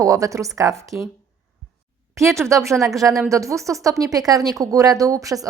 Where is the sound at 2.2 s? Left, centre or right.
Right.